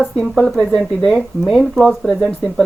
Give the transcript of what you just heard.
Simple present ಇದೆ, main clause present simple.